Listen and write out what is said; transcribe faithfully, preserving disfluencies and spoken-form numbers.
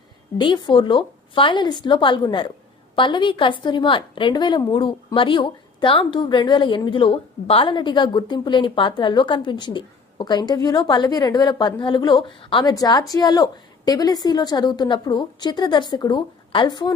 D ఫోర్లో ఫైనలిస్ట్లో పాల్గొన్నారు. పల్లవి కస్తూరిమాన్ రెండు వేల మూడు మరియు ధామ్ ధూమ్ రెండు వేల ఎనిమిదిలో బాలనటిగా గుర్తింపు లేని పాత్రల్లో కనిపించింది. ఒక ఇంటర్వ్యూలో పల్లవి రెండు వేల పద్నాలుగులో ఆమె జార్జియాలో టిబిలిసిలో చదువుతున్నప్పుడు చిత్ర దర్శకుడు అల్ఫోన్.